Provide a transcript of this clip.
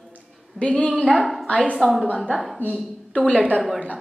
பிகினிங்கில் ஐ sound வந்தால் இ, two letter வேர்டில்.